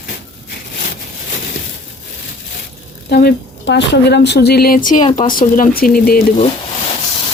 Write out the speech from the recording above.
তো আমি 500 গ্রাম সুজি নিয়েছি আর 500 গ্রাম চিনি দিয়ে দেবো।